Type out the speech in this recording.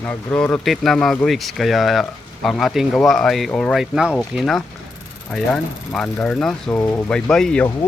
Nagro-rotate na mga gawiks, kaya ang ating gawa ay alright na, okay na. Ayan, maandar na. So bye bye, yahoo!